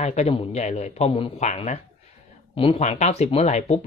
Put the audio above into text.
ก็จะหมุนใหญ่เลย พอหมุนขวางนะ หมุนขวาง 90 เมื่อไหร่ปุ๊บ